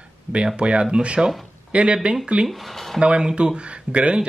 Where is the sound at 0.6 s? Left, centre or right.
Right.